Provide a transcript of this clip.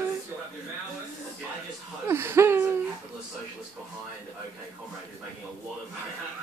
You'll have your Maoists. I just hope that there's a capitalist socialist behind OK Comrade who's making a lot of money.